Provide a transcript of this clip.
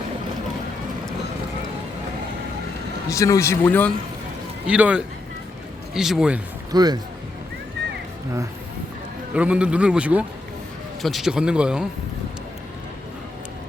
2055년 1월 25일 토요일. 여러분들 눈을 보시고 전 직접 걷는 거예요.